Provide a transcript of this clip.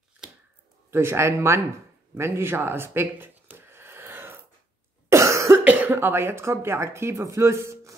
Durch einen Mann, männlicher Aspekt. Aber jetzt kommt der aktive Fluss.